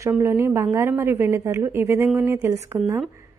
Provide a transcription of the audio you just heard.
రాష్ట్రంలోని బంగారం మరియు వెండి ధరలు ఏ విధంగా ఉన్నాయో తెలుసుకుందాం.